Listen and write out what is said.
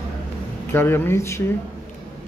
Cari amici,